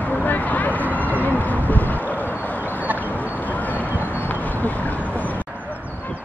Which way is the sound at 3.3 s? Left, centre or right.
Left.